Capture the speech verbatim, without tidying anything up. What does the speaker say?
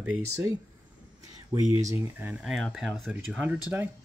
B E C. We're using an A R Power thirty-two hundred today.